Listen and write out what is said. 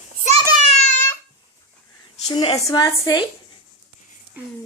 Şimdi Esma say.